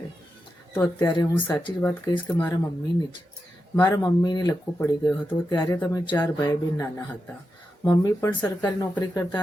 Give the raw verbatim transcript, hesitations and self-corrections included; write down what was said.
તો અત્યારે હું સાચી જ વાત કહીશ કે મારા મમ્મીની જ. મારા મમ્મીને લકવો પડી ગયો હતો ત્યારે તમે ચાર ભાઈ બહેન નાના હતા. મમ્મી પણ સરકારી નોકરી કરતા.